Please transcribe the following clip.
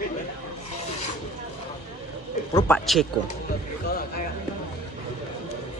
Puro pacheco.